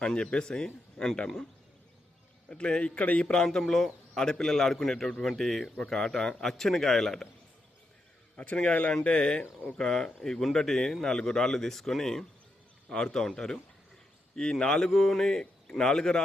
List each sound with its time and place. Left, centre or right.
0.0 s a man's voice: left
2.5 s a man's voice: left
3.3 s a man's voice: centre
8.4 s a man's voice: left; by 13.3 s centre
14.6 s a man's voice: centre